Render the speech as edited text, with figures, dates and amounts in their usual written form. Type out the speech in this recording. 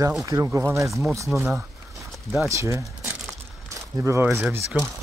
Ukierunkowana jest mocno na dacie. Niebywałe zjawisko.